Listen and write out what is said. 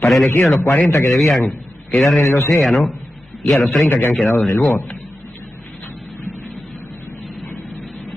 Para elegir a los 40 que debían quedar en el océano y a los 30 que han quedado en el bote.